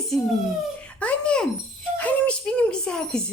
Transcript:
Kızım benim. Annem. Hanimiş benim güzel kızım.